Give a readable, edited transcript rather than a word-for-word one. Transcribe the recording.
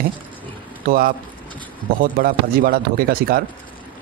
हैं तो आप बहुत बड़ा फर्जीवाड़ा धोखे का शिकार।